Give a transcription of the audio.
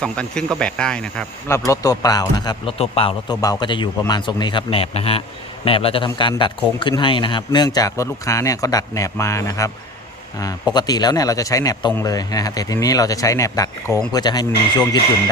2 ตันครึ่งก็แบกได้นะครับสำหรับรถตัวเปล่านะครับรถตัวเปล่ารถตัวเบาก็จะอยู่ประมาณทรงนี้ครับแหนบนะฮะแหนบเราจะทำการดัดโค้งขึ้นให้นะครับ เนื่องจากรถลูกค้าเนี่ยเขาดัดแหนบมานะครับ ปกติแล้วเนี่ยเราจะใช้แหนบตรงเลยนะฮะแต่ทีนี้เราจะใช้แหนบดัดโค้งเพื่อจะให้มันมีช่วงยืดหยุ่น